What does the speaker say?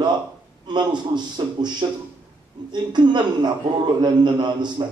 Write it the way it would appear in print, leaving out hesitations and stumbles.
ما نوصلوا للسب والشتم، يمكننا نعبروا له على اننا نسمع.